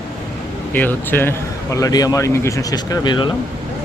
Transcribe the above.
এ হচ্ছে অলরেডি আমার ইমিগ্রেশন শেষ করে বেরোলাম।